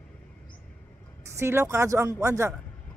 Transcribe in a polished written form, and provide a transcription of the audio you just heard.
Silaw kaadyo ang kuan.